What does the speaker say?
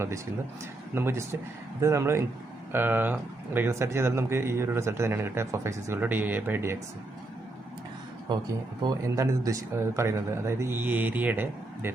ഉദ്ദേശിക്കുന്നത്. നമുക്ക് ജസ്റ്റ് ഇത് നമ്മൾ റിഗ്രസ് ആയിട്ട് ചെയ്താൽ നമുക്ക് ഈ ഒരു റിസൾട്ട് തന്നെയാണ് കിട്ടുക, f of x is dy by dx. Okay, അപ്പോൾ എന്താണ് ഇത് പറയുന്നത്? അതായത് ഈ ഏരിയയുടെ